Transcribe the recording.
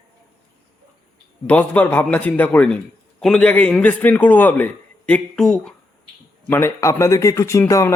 10 বার ভাবনা চিন্তা করে নিন। কোনো জায়গায় ইনভেস্টমেন্ট করবো ভাবলে একটু মানে আপনাদেরকে একটু চিন্তা ভাবনা।